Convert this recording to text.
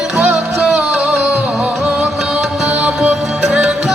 বচন।